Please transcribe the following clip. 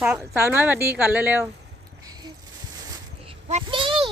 สาวน้อยหวัดดีก่อนเร็วๆ หวัดดี